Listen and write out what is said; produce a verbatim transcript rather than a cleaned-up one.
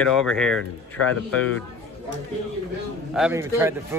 Get over here and try the food. I haven't even tried the food.